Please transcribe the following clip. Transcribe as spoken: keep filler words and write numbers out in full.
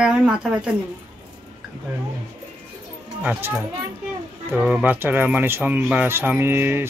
আমি মাথা ব্যথা নেব। আচ্ছা, তো বাচ্চারা মানে স্বামী।